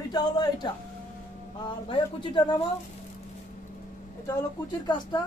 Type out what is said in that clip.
এটা হলো এটা। আর ভাইয়া কুচিটা নামাও, এটা হলো কুচির কাজটা।